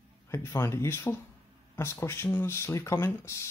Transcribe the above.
Hope you find it useful. Ask questions, leave comments.